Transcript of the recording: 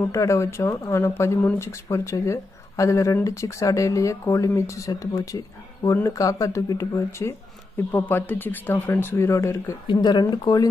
முட்டை அடை வச்சோம். ஆனால் 13 சிக்ஸ் பொரிச்சது. அதில் 2 சிக்ஸ் அடையிலேயே கோழி மீச்சு செத்து போச்சு. ஒன்று காக்கா தூக்கிட்டு போயிடுச்சு. இப்போ 10 சிக்ஸ் தான் ஃப்ரெண்ட்ஸ் உயிரோடு இருக்குது. இந்த 2 கோழி.